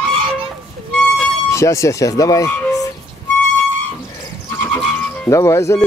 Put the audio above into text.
Сейчас, сейчас, сейчас, давай. Давай, залезай.